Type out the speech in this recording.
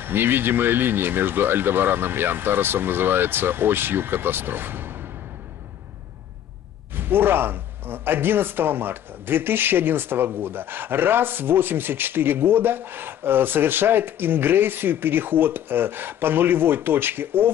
Невидимая линия между Альдебараном и Антаресом называется осью катастроф. Уран 11 марта 2011 года раз в 84 года совершает ингрессию, переход по нулевой точке